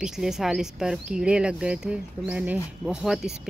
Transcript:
पिछले साल इस पर कीड़े लग गए थे तो मैंने बहुत स्प्रे।